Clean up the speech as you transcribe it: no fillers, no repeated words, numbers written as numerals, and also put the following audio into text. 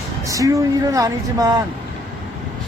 쉬운 일은 아니지만.